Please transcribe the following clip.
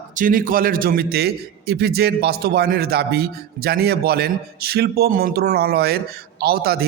চিনিকলের জমিতে ইপিজেড বাস্তবায়নের দাবি জানিয়ে বলেন, শিল্প মন্ত্রণালয়ের আওতাধীন।